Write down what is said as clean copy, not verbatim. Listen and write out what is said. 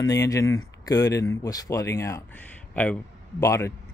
The engine good and was flooding out. I bought a